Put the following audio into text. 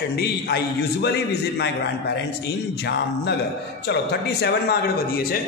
D, I usually visit my grandparents in Jamnagar. ચલો, 37માં આગળ વધીએ છીએ.